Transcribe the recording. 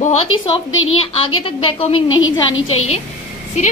बहुत ही सॉफ्ट देनी है, आगे तक बैककॉम्बिंग नहीं जानी चाहिए, सिर्फ।